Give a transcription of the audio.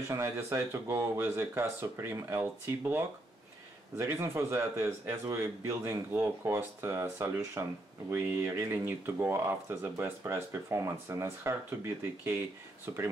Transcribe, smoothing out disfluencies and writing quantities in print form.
I decided to go with the EK Supreme LT block. The reason for that is, as we're building low-cost solution, we really need to go after the best price performance, and it's hard to beat EK Supreme.